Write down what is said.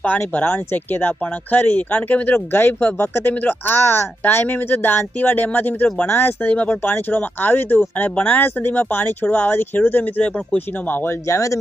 પાણી ભરાવાની શક્યતા પણ ખરી, કારણ કે મિત્રો ગઈ વખતે મિત્રો આ ટાઈમે મિત્રો દાંતીવાડા ડેમમાંથી મિત્રો બનાસ નદીમાં પણ પાણી છોડવામાં આવ્યું હતું અને બનાસ નદીમાં પાણી છોડવા આવવાથી ખેડૂતો મિત્રો પણ ખુશીનો માહોલ જામ્યો હતો.